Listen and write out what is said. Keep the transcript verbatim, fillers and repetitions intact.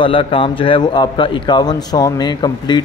वाला काम जो है वो आपका इक्यावन सौ में कंप्लीट।